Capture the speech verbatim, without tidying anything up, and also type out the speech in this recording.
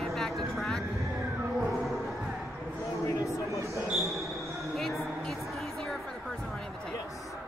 Back to track. FloArena is so much better. It's it's easier for the person running the table. Yes.